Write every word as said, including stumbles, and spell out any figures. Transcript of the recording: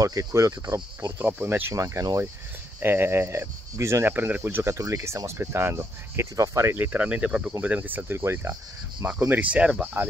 Che è quello che però purtroppo ahimè ci manca a noi. Eh, bisogna prendere quel giocatore lì che stiamo aspettando, che ti fa fare letteralmente proprio completamente il salto di qualità. Ma come riserva.